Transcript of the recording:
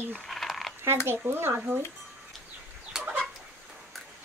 Hạt dẻ cũng nhỏ thôi.